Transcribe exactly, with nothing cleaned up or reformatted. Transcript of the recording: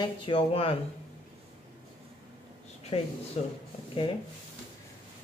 Connect your one straight. So okay.